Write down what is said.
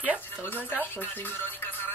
Yep, those are Joshua trees.